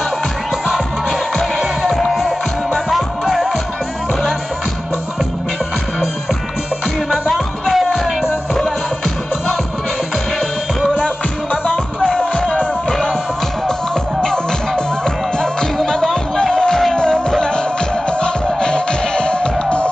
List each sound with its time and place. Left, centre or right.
1.8 s music: centre
2.0 s music: centre
7.2 s music: centre
12.0 s music: right
15.3 s music: centre